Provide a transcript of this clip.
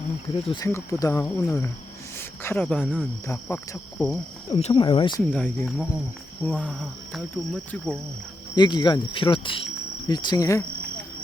그래도 생각보다 오늘 카라반은 다 꽉 찼고 엄청 많이 와 있습니다. 이게 뭐, 와, 달도 멋지고. 여기가 이제 피로티 1층에.